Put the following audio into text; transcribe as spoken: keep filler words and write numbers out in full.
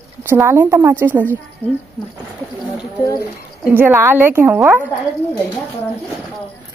जला लें तो माचिस लगी जला ले के हुआ।